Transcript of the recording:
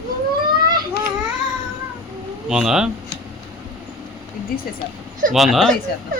బాగుందా? ఇది తీసేసారు. బాగుందా? తీసేద్దాం.